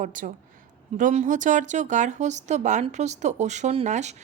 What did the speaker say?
ব্রহ্মচর্য, গার্হস্থ্য, বানপ্রস্থ ও সন্ন্যাস।